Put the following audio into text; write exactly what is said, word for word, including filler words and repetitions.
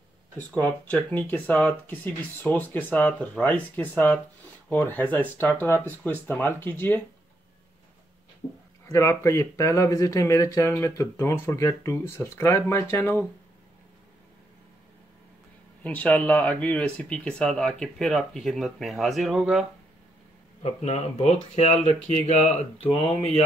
इसको आप चटनी के साथ, किसी भी सॉस के साथ, राइस के साथ और as a starter आप इसको इस्तेमाल कीजिए। अगर आपका ये पहला विजिट है मेरे चैनल में तो don't forget to subscribe my channel। इंशाअल्लाह अगली रेसिपी के साथ आके फिर आपकी खिदमत में हाजिर होगा। अपना बहुत ख्याल रखिएगा, दुआओं में याद।